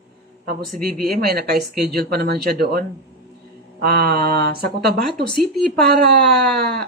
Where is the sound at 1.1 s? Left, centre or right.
Right.